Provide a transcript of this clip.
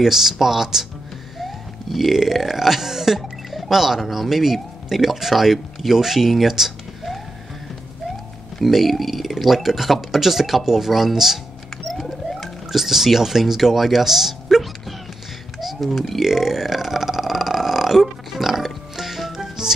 A spot. Yeah. Well, I don't know. Maybe I'll try Yoshiing it. Maybe. Like just a couple of runs. Just to see how things go, I guess. Bloop. So, yeah. Oop. Alright.